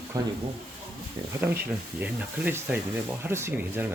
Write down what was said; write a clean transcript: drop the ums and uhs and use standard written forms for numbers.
칸이고, 예, 화장실은 옛날 클래식 스타일인데 뭐 하루 쓰기는 괜찮은 것.